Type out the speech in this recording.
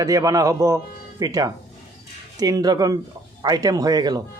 দিয়ে বানা হবো পিঠা। তিন রকম আইটেম হয়ে গেল।